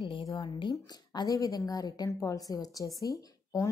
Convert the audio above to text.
లేదు అండి. అదేవిధంగా రిటర్న్ పాలసీ వచ్చేసి.